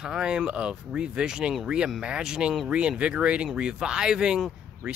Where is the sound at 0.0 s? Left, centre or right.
Centre.